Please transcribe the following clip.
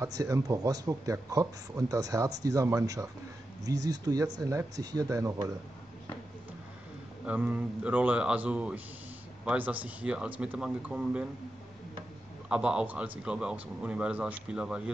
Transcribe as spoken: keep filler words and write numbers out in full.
H C Empor Rostock der Kopf und das Herz dieser Mannschaft. Wie siehst du jetzt in Leipzig hier deine Rolle? Ähm, Rolle, also ich weiß, dass ich hier als Mittelmann gekommen bin, aber auch als, ich glaube, auch als Universalspieler, weil hier